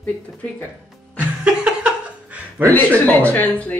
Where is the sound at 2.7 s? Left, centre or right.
Centre.